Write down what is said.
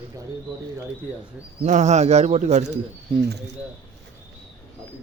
গাড়ির বডি গাড়িতেই আছে। না, হ্যাঁ, গাড়ি বডি গাড়িতে। হুম।